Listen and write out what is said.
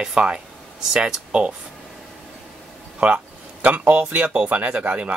Set off。好啦，咁 off 呢一部分咧就搞掂啦。